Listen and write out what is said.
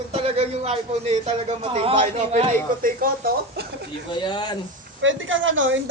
Talagang yung iPhone eh, talagang matibay, no? Matibay. Pinaikot-ikot, oh. Di ba yan? Pwede kang ano, in